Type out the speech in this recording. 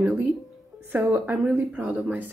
Finally. So I'm really proud of myself.